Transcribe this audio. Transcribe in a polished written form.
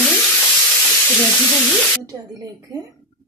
എന്നിട്ട് അതിലേക്ക്.